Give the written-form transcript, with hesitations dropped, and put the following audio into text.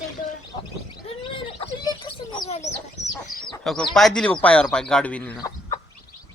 हो, हो, पाय दिली बघ, पायावर पाय गाडवीने ना.